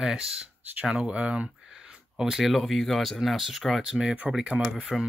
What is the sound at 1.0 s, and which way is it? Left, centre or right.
Speech, right.